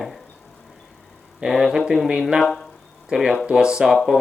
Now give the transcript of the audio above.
เขาจึงมีนักก็เรียกตรวจสอบประ